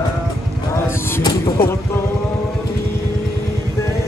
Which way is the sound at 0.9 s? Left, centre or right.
Centre.